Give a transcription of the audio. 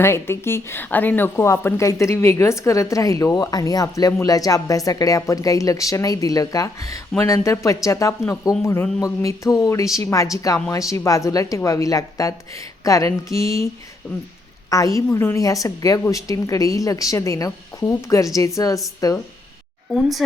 येते की अरे नको, आपण काहीतरी वेगळंच करत राहिलो आणि आपल्या मुलाच्या अभ्यासाकडे आपण काही लक्ष नाही दिलं का, मग नंतर पश्चाताप नको म्हणून मग मी थोडीशी माझी कामं अशी बाजूला ठेवावी लागतात. कारण की आई म्हणून ह्या सगळ्या गोष्टींकडेही लक्ष देणं खूप गरजेचं असतं. ऊन.